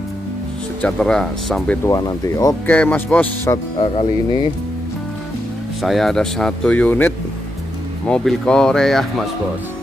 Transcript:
Sejahtera sampai tua nanti. Oke Mas Bos, kali ini saya ada satu unit mobil Korea Mas Bos.